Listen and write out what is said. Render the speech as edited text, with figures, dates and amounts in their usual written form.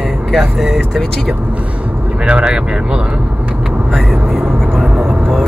Qué hace este bichillo. Primero habrá que cambiar el modo, ¿no? Ay, Dios mío, que pone el modo sport.